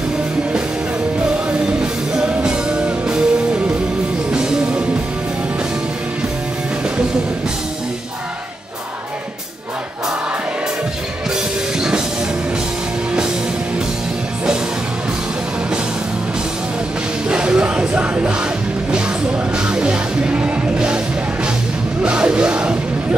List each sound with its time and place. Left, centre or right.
1.5 s music: centre
17.3 s music: centre
22.0 s music: centre